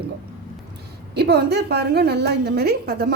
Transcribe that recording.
இப்போ வந்து பாருங்கள், நல்லா இந்த மாதிரி பதமாக.